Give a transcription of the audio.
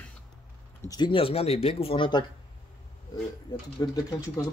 Dźwignia zmiany biegów, ona tak, ja tu będę kręcił.